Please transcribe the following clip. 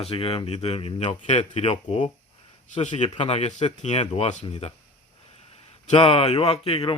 지금 리듬 입력해 드렸고 쓰시기 편하게 세팅해 놓았습니다. 자, 요 악기 그럼.